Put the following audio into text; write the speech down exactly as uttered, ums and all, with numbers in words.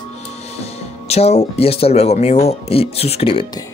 Chao y hasta luego, amigo, y suscríbete.